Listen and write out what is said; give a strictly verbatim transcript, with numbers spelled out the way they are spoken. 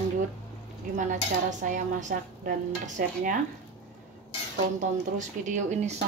Lanjut gimana cara saya masak dan resepnya, tonton terus video ini.